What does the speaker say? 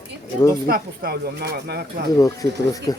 До 100 поставлю вам на наклад. Дорогші трошки.